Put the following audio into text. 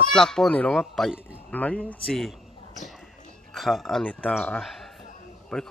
Tlak pawh ni lo a paih mai chi kha a ni ta a.